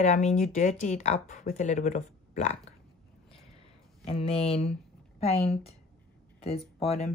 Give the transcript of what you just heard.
I mean you dirty it up with a little bit of black. And then paint this bottom